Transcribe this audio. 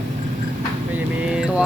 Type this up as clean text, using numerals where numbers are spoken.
ก็จะมี ตัว